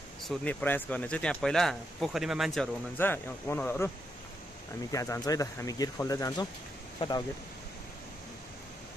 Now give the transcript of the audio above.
सोध्ने प्रयास गर्ने चाहिँ त्यहाँ पहिला पोखरीमा मान्छेहरू हुनुहुन्छ, ओनरहरू। हामी त्यहाँ जान्छौँ है त। हामी गेट खोल्दै जान्छौँ। कता हो गेट?